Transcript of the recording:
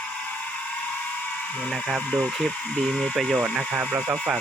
นี่นะครับ ดูคลิปดีมีประโยชน์นะครับ แล้วก็ฝาก